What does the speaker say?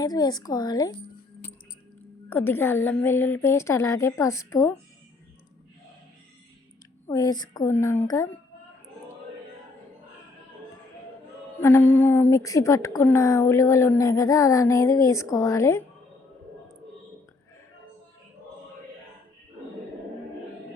వేసుకోవాలి. కొద్దిగా అల్లం వెల్లుల్లి పేస్ట్ అలాగే పసుపు వేసుకున్నాక మనము మిక్సీ పట్టుకున్న ఉలువలు ఉన్నాయి కదా, అది అనేది వేసుకోవాలి.